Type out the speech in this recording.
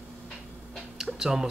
It's almost